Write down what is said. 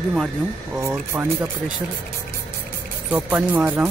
भी मार दिया हूँ और पानी का प्रेशर सॉफ्ट पानी मार रहा हूँ।